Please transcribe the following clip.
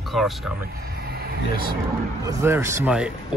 Cars coming. Yes, there's my